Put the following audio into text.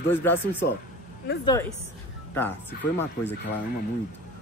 Dois braços, um só. Nos dois. Tá, se foi uma coisa que ela ama muito,